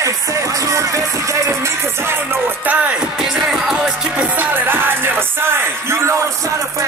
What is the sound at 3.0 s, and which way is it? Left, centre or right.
Music, centre.